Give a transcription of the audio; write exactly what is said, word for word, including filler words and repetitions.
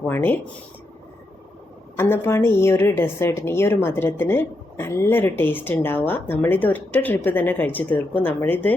പോവാണ്. അന്നപ്പാണ് ഈ ഒരു ഡെസേർട്ടിന്, ഈ ഒരു മധുരത്തിന് നല്ലൊരു ടേസ്റ്റ് ഉണ്ടാവുക. നമ്മളിത് ഒറ്റ ട്രിപ്പ് തന്നെ കഴിച്ച് തീർക്കും. നമ്മളിത്.